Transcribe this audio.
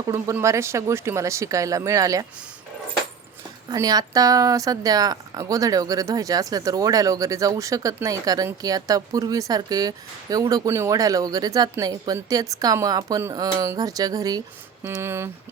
पण बऱ्याचशा गोष्टी मला शिकायला मिळाल्या. आणि आत्ता सध्या गोधड्या वगैरे धुवायच्या असल्या तर ओढ्याला वगैरे जाऊ शकत नाही, कारण की आता पूर्वीसारखे एवढं कोणी ओढ्याला वगैरे जात नाही. पण तेच कामं आपण घरच्या घरी.